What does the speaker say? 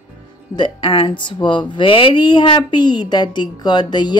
The ants were very happy that they got the